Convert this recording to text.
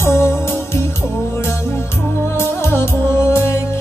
何必予人看袂？